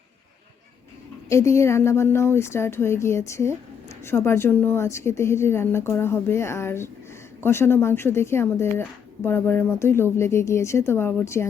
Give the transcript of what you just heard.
এদিকে রান্নাবান্নাও স্টার্ট হয়ে গিয়েছে। সবার জন্য আজকে তেহেরি রান্না করা হবে। আর কষানো মাংস দেখে আমাদের বরাবরের মতোই লোভ লেগে গিয়েছে। তো বাবুর্চি।